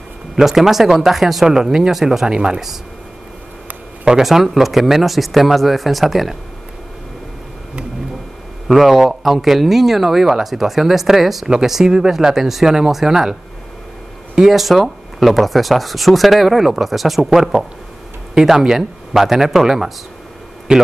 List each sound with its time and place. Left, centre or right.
0.4 s speech: centre
4.0 s speech: centre
8.6 s speech: centre
20.7 s speech: centre